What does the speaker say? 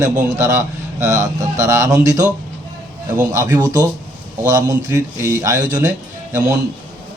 এবং তারা আনন্দিত এবং আভিভূত প্রধানমন্ত্রীর এই আয়োজনে। এমন।